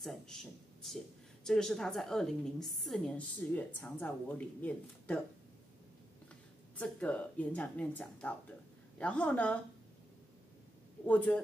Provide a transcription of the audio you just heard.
战胜剑。这个是他在2004年4月藏在我里面的这个演讲里面讲到的。然后呢，我觉得。